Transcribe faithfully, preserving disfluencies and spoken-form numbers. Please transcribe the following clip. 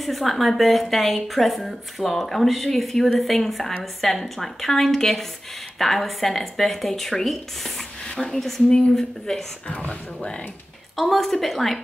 This is like my birthday presents vlog. I want to show you a few of the things that I was sent, like kind gifts that I was sent as birthday treats. Let me just move this out of the way. Almost a bit like